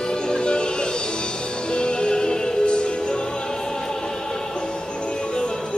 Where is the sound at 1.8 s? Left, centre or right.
Left.